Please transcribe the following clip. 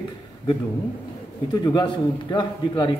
Gedung itu juga sudah diklarifikasi.